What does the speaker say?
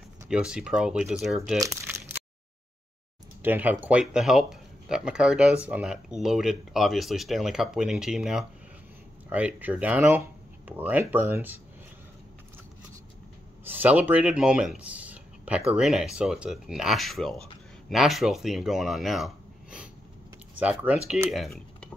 Josi probably deserved it. Didn't have quite the help that Makar does on that loaded, obviously Stanley Cup winning team now. All right, Giordano, Brent Burns. Celebrated Moments, Pekka Rinne. So it's a Nashville theme going on now. Zach Werenski and